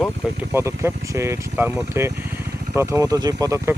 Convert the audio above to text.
কয়েকটি পদক্ষেপ, তার মধ্যে প্রথমত যে পদক্ষেপ।